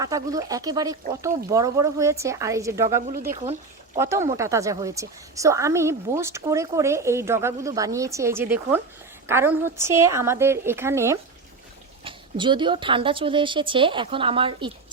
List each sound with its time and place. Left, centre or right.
0.0 s a woman's voice: centre